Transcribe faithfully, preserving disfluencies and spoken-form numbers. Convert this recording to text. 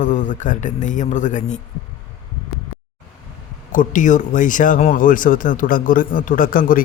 വ്രതക്കാരുടെ നെയ്യമൃത് കഞ്ഞി. കൊട്ടിയൂർ വൈശാഖ മഹോത്സവത്തിന് തുടക്കം കുറിക്കുന്ന.